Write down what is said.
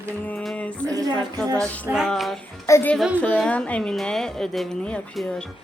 Geldiniz. Evet arkadaşlar. Ödevim bu. Bakın, Emine ödevini yapıyor.